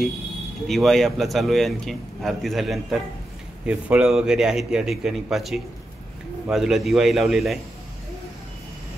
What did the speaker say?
दिवाळी आपला चालू आहे. आणखी आरती झाल्यानंतर हे फळं वगैरे आहेत या ठिकाणी पाची, बाजूला दिवाळी लावलेला आहे.